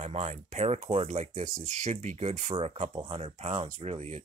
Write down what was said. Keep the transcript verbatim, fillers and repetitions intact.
My mind. Paracord like this is should be good for a couple hundred pounds, really. It